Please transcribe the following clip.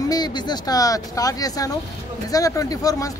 మీ business start చేశాను. నిజంగా 24 months.